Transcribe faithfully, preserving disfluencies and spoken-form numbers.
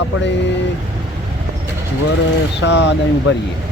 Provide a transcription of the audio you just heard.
આપણે વરસાદ અહીં ઊભા રહીએ.